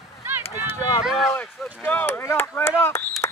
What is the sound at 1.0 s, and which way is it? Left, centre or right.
Speech, centre.